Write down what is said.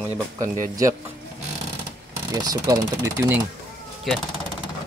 Menyebabkan dia jerk, dia sukar untuk dituning. Oke.